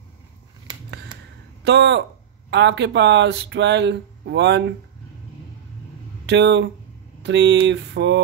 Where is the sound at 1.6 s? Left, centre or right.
Right.